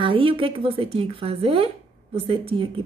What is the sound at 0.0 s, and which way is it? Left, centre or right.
A woman's voice, right.